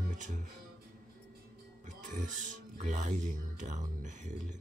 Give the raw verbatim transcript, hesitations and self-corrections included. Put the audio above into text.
Primitive, but this gliding down the hill.